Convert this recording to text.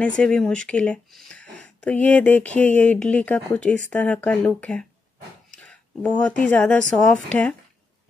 से भी मुश्किल है। तो ये देखिए, ये इडली का कुछ इस तरह का लुक है, बहुत ही ज़्यादा सॉफ्ट है।